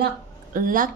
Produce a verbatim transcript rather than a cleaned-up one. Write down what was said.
Luck.